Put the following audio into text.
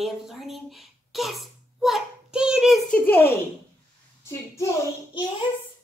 Of learning. Guess what day it is today? Today is